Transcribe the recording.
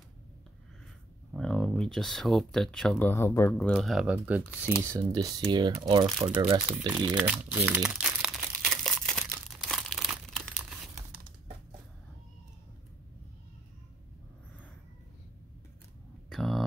Well, we just hope that Chuba Hubbard will have a good season this year, or for the rest of the year, really.